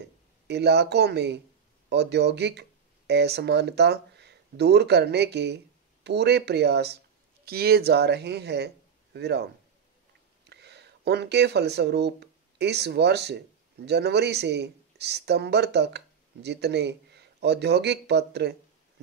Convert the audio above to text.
इलाकों में औद्योगिक असमानता दूर करने के पूरे प्रयास किए जा रहे हैं। उनके फलस्वरूप इस वर्ष जनवरी से सितंबर तक जितने औद्योगिक पत्र।